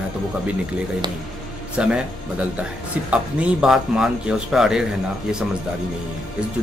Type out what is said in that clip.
है तो वो कभी निकलेगा ही नहीं। समय बदलता है, सिर्फ अपनी बात मान के उस पर अड़े रहना ये समझदारी नहीं है। इस।